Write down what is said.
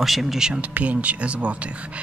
85 zł.